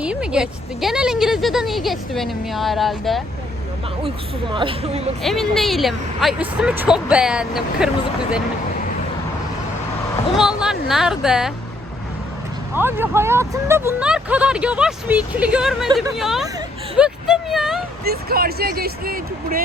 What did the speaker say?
İyi mi geçti? Genel İngilizceden iyi geçti benim ya herhalde. Ben uykusuzum abi. Uyumak istiyorum. Emin değilim. Ay, üstümü çok beğendim. Kırmızı kuzenimi. Bu mallar nerede? Abi, hayatımda bunlar kadar yavaş bir ikili görmedim ya. Bıktım ya. Biz karşıya geçtik. Buraya.